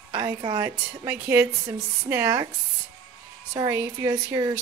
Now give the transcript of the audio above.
I got my kids some snacks. Sorry if you guys hear